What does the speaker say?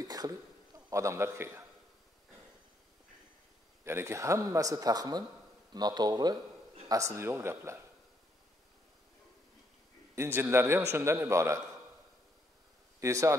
Ikki xil odamlar kelgan. Ya'niki hammasi taxmin, noto'g'ri, asli yo'q gaplar. Injillar ham shundan iborat. Iso.